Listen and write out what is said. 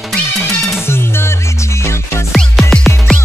ସୁନ୍ଦରୀ ଝିଅଙ୍କ ସନ୍ଦେହି।